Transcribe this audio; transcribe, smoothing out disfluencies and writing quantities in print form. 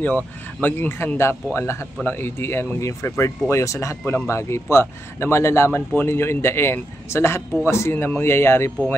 Maging handa po ang lahat po ng ADN, maging prepared po kayo sa lahat po ng bagay po na malalaman po ninyo in the end. Sa lahat po kasi na mangyayari po.